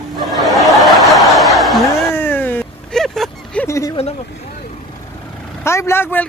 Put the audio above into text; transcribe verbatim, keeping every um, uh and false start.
Yeah! Iniwan ako. Hi vlog! Welcome!